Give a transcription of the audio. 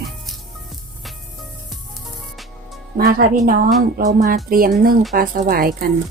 มาค่ะพี่น้อง เรามาเตรียมนึ่งปลาสวายกัน